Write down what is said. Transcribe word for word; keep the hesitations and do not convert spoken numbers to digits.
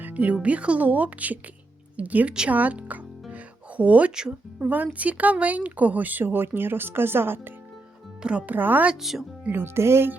Любі хлопчики, дівчатка, хочу вам цікавенького сьогодні розказати про працю людей.